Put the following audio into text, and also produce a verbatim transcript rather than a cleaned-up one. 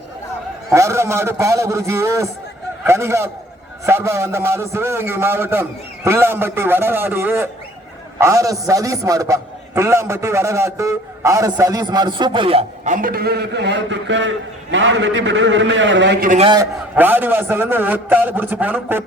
வர்ற மாடு பாலக்குறிச்சி எஸ் கனிகா சார்பாக வந்த மாடு. சிவகங்கை மாவட்டம் பில்லாம்பட்டி வடகாடு R S Satish மாடுப்பா. பில்லாம்பட்டி வடகாட்டு ஆர் எஸ் சதீஷ் மாடு. சூப்பர்யா. அம்பட்டு வீரருக்கு வாழ்த்துக்கள். மாடு வெட்டி பெற்றது உரிமையாளர் வாங்கிடுங்க. வாடி வாசல்ல இருந்து ஒத்தாள் புடிச்சு போகணும்.